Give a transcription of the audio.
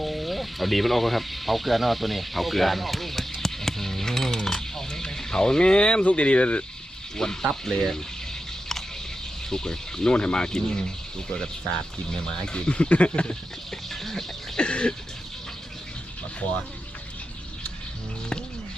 เอาดีมันออกก่อนครับ เผาเกลือเนาะตัวนี้ เผาเกลือ เผาแม่มสุกดีๆเลย อ้วนตับเลยอะ สุกเลยโน่นให้มากิน ลูกก็กับสาดกินให้หมากิน ปลาคอ